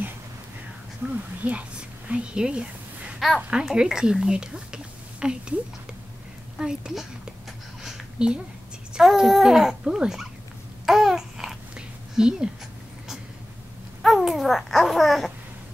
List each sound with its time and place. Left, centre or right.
1.4 s a woman's voice: centre
6.6 s speech: centre
7.8 s a sound: centre
8.9 s speech: centre
10.9 s babbling: centre
12.2 s speech: centre
14.0 s babbling: centre